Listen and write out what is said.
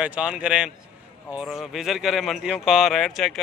पहचान करें और विज़िट करें मंडियों का, रेट चेक।